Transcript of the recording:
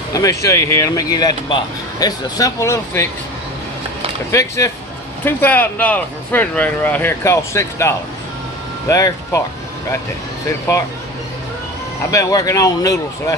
Let me show you here. Let me get out the box. This is a simple little fix. To fix this $2,000 refrigerator right here costs $6. There's the part right there. See the part? I've been working on noodles, so that's